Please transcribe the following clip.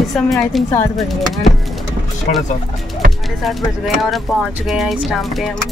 इस समय I think 7 बज गए हैं, 7:30 बज गए हैं और हम पहुंच गए हैं इस टाइम पे हम।